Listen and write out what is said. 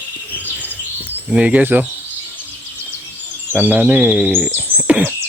Ini guys oh. Tanda nih.